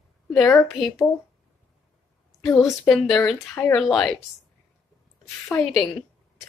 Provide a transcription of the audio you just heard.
There are people who will spend their entire lives fighting to